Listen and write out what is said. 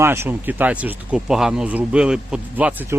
Знаю, що вам китайці вже такого поганого зробили. По 20